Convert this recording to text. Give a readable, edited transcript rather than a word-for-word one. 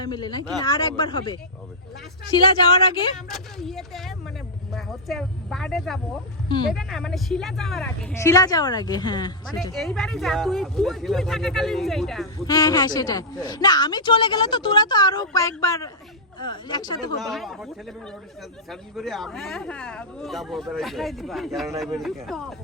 মিলে না কিনা আর একবার হবে শিলা যাওয়ার আগে। আমরা তো ইয়েতে মানে হচ্ছে বার্ডে যাব, এটা না মানে শিলা যাওয়ার আগে। হ্যাঁ। শিলা যাওয়ার আগে, হ্যাঁ। মানে এইবারে যা, তুই তুই তুই থাকাকালীন যেটা। হ্যাঁ হ্যাঁ সেটাই। না আমি চলে গেলে তো তোরা তো আরো কয়েকবার একসাথে হবে। আমার ছেলে মেয়ে সেটেল করে আমি যাবো বেড়াইতে কানাডা, আমেরিকা।